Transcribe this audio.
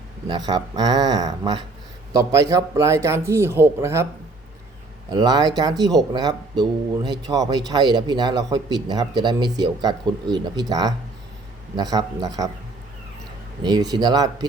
นะครับมาต่อไปครับรายการที่ 6 นะครับ รายการที่ 6 นะครับ ดูให้ชอบให้ใช่นะพี่นะเราค่อยปิดนะครับ จะได้ไม่เสียโอกาสคนอื่นนะพี่จ๋า นะครับ นี่ชินราช